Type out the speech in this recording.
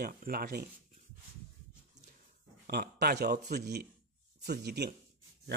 这样拉伸啊，大小自己定。然。